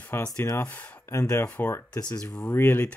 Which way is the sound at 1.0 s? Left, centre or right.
Left.